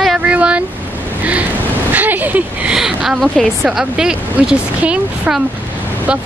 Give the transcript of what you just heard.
Hi everyone. Hi. Okay, so update, we just came from